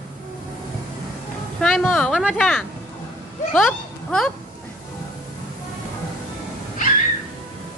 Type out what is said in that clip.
Try more. One more time. Hop, hop.